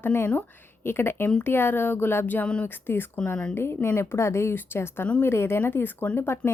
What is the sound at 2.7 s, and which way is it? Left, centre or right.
A woman's voice, left.